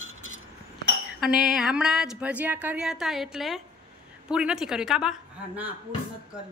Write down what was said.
અને હમણાં જ ભજીયા કર્યા હતા એટલે પૂરી નથી કરવી કાબા? હા, ના, પૂરી નથી કરવી.